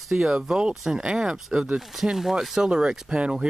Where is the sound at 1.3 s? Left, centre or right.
Centre.